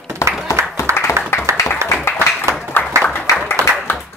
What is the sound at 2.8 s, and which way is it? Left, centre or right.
Applause, left.